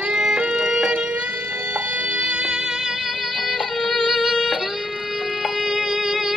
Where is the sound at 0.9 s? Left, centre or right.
Right.